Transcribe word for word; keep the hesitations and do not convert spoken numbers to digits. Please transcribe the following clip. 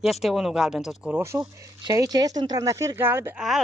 Este unul galben tot cu roșu și aici este un trandafir galben, alb.